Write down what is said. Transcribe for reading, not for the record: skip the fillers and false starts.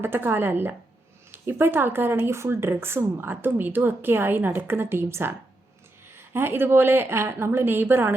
പണ്ടത്തെ കാലമല്ല. ഇപ്പോഴത്തെ ആൾക്കാരാണെങ്കിൽ ഫുൾ ഡ്രഗ്സും അതും ഇതുമൊക്കെയായി നടക്കുന്ന ടീംസാണ്. ഇതുപോലെ നമ്മൾ നെയ്ബറാണ്.